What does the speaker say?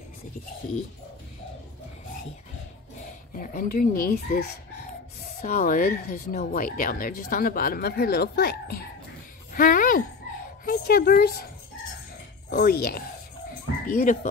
So it is he. Let's see. And her underneath is solid. There's no white down there, just on the bottom of her little foot. Hi. Hi, Chubbers. Oh, yes. Beautiful.